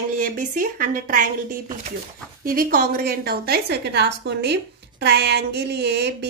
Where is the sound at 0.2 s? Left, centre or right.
Right.